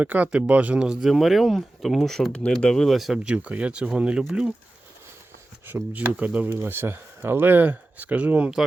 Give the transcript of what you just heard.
Вмикати бажано з димарем, тому щоб не давилася бджілка. Я цього не люблю, щоб бджілка давилася. Але скажу вам так.